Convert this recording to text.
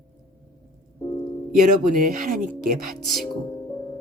여러분을 하나님께 바치고.